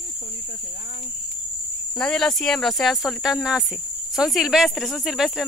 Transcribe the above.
Solitas se dan. Nadie las siembra, o sea, solitas nacen. Son silvestres, son silvestres.